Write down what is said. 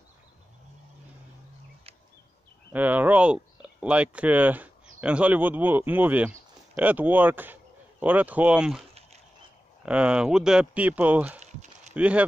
Role like in Hollywood movie, at work or at home, with the people. We have.